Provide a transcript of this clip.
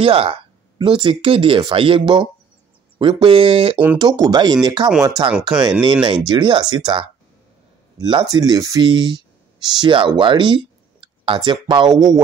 Ló ti kéde ẹ̀ fáyé gbọ́ wípé ohun tó kù báyìí ni káwọn ta nǹkan ìní Nàìjíríà síta láti lè fi ṣe àwárí àti pa owó.